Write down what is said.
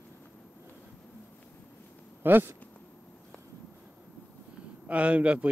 Was? Das